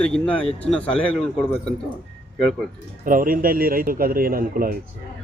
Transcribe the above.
ಇನ್ನೂ ಹೆಚ್ಚಿನ ಸಲಹೆಗಳನ್ನು ಕೊಡಬೇಕಂತ ಕೇಳ್ಕೊಳ್ತೀವಿ. ಸರ್, ಅವರಿಂದ ಇಲ್ಲಿ ರೈತರಿಗಾದ್ರೆ ಏನು ಅನುಕೂಲ ಆಗಿದೆ ಸರ್?